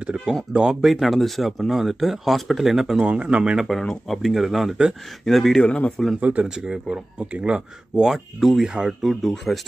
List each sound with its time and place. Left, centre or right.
0.0 s speech: right
0.7 s speech: centre
3.0 s speech: right
3.8 s speech: centre
4.2 s speech: centre
5.6 s a man's voice: left
6.4 s speech: centre
8.1 s speech: centre
8.6 s speech: centre
9.0 s speech: centre